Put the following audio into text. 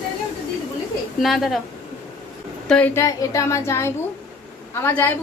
না দাঁড়াও। তো এটা আমার জামাইবু, আমার জামাইবু।